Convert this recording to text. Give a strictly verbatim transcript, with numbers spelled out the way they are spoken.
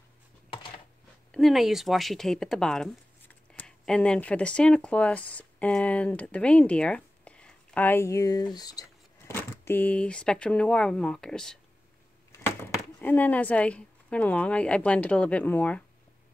And then I used washi tape at the bottom. And then for the Santa Claus and the reindeer, I used the Spectrum Noir markers. And then as I went along, I, I blended a little bit more.